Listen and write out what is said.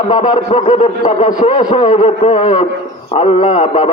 বাবার পকেটের টাকা শেষ হয়ে যেত। আল্লাহ বাবা।